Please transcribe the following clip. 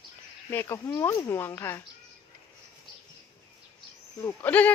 แม่ก็ห่วงห่วงค่ะ ลูกเดี๋ยว